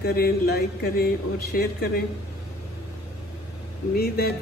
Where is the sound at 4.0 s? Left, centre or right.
Left.